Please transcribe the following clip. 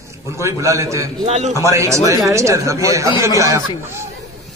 उनको भी बुला लेते हैं। हमारा ex prime minister अभी अभी आया।